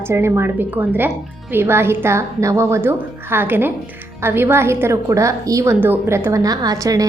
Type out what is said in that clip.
ಆಚರಣೆ ಮಾಡಬೇಕು ಅಂದರೆ ವಿವಾಹಿತ ನವವಧು ಹಾಗೆಯೇ ಅವಿವಾಹಿತರು ಕೂಡ ಈ ಒಂದು ವ್ರತವನ್ನು ಆಚರಣೆ.